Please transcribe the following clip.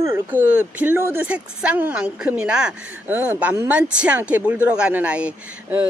그 빌로드 색상만큼이나 만만치 않게 물들어가는 아이.